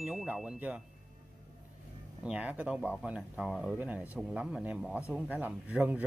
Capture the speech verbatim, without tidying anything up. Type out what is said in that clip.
Nhú đầu anh chưa? Nhả cái tổ bọt thôi nè. Trời ơi, cái này là sung lắm anh em, bỏ xuống cái làm rần.